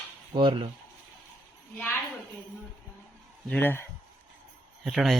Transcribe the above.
కూరలు. చూడ ఎట్లా.